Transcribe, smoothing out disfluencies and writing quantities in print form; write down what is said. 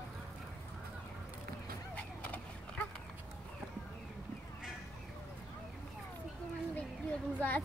Zıplamanı bekliyordum zaten.